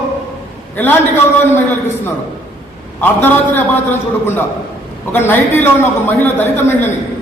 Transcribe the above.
ఎలాంటి గౌరవాన్ని మహిళలకు ఇస్తున్నారు? అర్ధరాత్రి అపరాత్రిని చూడకుండా ఒక నైటీలో ఉన్న ఒక మహిళ, దళిత మహిళని.